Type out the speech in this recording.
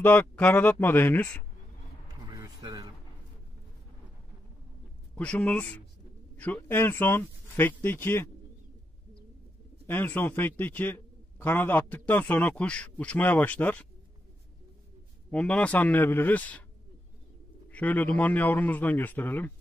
Daha kanat atmadı henüz. Onu gösterelim. Kuşumuz şu en son fekteki kanadı attıktan sonra kuş uçmaya başlar. Ondan nasıl anlayabiliriz? Şöyle dumanlı yavrumuzdan gösterelim.